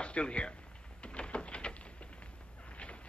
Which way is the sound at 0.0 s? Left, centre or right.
Left.